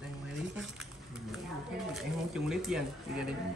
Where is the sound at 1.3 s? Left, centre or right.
Centre.